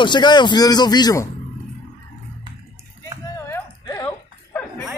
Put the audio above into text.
Chega aí, eu finalizou o vídeo, mano. Quem ganhou? Eu? Eu.